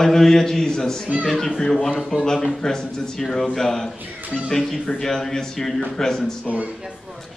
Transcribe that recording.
Hallelujah, Jesus. We thank you for your wonderful, loving presence that's here, O God. We thank you for gathering us here in your presence, Lord. Yes, Lord.